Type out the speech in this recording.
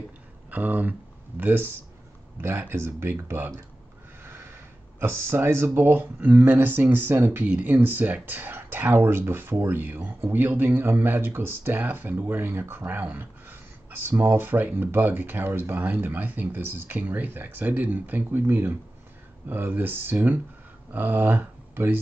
That is a big bug. A sizable, menacing centipede insect towers before you, wielding a magical staff and wearing a crown. A small, frightened bug cowers behind him. I think this is King Wraithex. I didn't think we'd meet him this soon, but he's